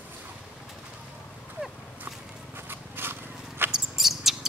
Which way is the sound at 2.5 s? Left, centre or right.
Right.